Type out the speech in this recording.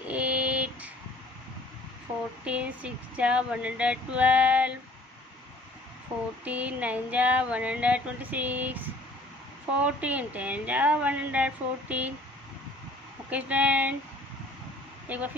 8, 14 6 जा 112, 14 9 जा 126, 14 10 जा 140। ओके स्टूडेंट, एक बार।